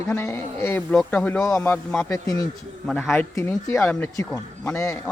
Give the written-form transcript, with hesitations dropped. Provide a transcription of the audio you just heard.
এখানে এই ব্লকটা হইলো আমার মাপে 3 ইঞ্চি, মানে হাইট 3 ইঞ্চি আর এমনি চিকন, মানে।